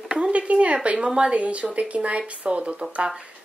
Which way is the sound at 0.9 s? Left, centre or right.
Right.